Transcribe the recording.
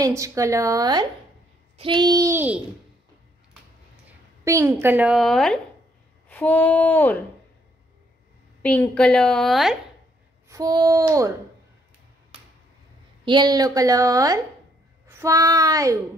Orange color 3. Pink color 4. Pink color 4. Yellow color 5.